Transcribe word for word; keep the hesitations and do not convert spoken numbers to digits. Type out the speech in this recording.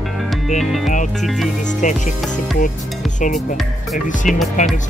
And then how to do the structure to support the solar panel. Have you seen what kind of